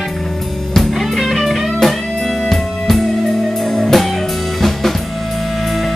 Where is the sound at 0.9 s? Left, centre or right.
Centre.